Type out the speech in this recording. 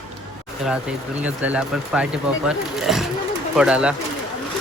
तर आता इथून घेतलेलं आपण पार्टी पॉपर फोडायला.